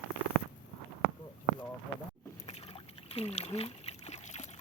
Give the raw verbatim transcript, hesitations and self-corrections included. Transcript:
ก็ชะลอพอได้ อืม